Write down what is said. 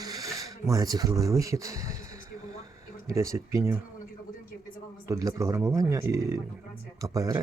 Має цифровий вихід 10 пінів. Тут для програмування і APRS.